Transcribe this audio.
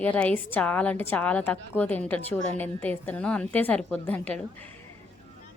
ఇక రైస్ చాలా అంటే చాలా తక్కువ తింటాడు. చూడండి ఎంత వేస్తున్నానో అంతే సరిపోద్ది అంటాడు.